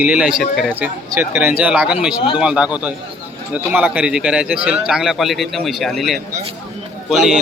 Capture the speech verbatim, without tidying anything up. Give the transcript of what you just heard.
दिलेलं आहे शेतकऱ्याचे. शेतकऱ्यांच्या लागण म्हशी मी तुम्हाला दाखवतोय. जर तुम्हाला खरेदी करायची असेल, चांगल्या क्वालिटीतल्या म्हशी आलेल्या आहेत. कोणी.